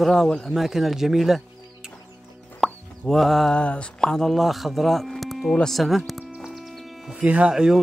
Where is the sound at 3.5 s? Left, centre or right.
Left.